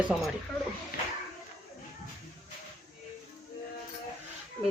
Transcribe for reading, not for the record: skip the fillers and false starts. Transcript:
સમારી કાઢો.